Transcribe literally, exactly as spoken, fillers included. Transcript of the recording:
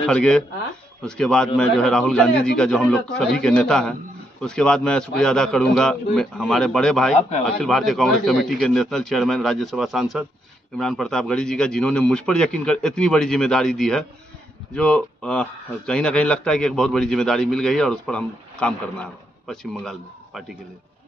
खड़गे, उसके बाद मैं जो है राहुल गांधी जी का, जो हम लोग सभी के नेता हैं, उसके बाद मैं शुक्रिया अदा करूंगा हमारे बड़े भाई अखिल भारतीय कांग्रेस कमेटी के नेशनल चेयरमैन राज्यसभा सांसद इमरान प्रतापगढ़ी जी का, जिन्होंने मुझ पर यकीन कर इतनी बड़ी जिम्मेदारी दी है, जो आ, कहीं ना कहीं लगता है कि एक बहुत बड़ी जिम्मेदारी मिल गई है और उस पर हम काम करना है पश्चिम बंगाल में पार्टी के लिए।